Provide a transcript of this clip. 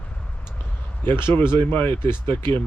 Якщо ви займаєтесь таким